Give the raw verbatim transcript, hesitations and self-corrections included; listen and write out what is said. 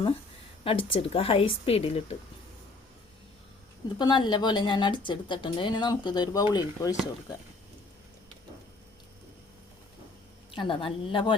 അടിച്ചെടുക്കുക ഹൈ സ്പീഡിലിട്ട്. ഇതിപ്പോൾ നല്ലപോലെ ഞാൻ അടിച്ചെടുത്തിട്ടുണ്ട്. ഇനി നമുക്കിതൊരു ബൗളിലേക്ക് ഒഴിച്ചു കൊടുക്കാം. കണ്ടോ, നല്ല പോലെ.